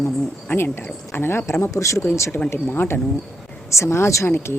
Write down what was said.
అని అంటారు. అనగా పరమపురుషుడు గురించినటువంటి మాటను సమాజానికి.